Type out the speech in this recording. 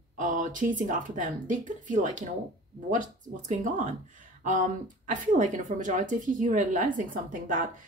chasing after them, they're gonna feel like, you know, what's going on. I feel like, you know, for majority of you, you're realizing something that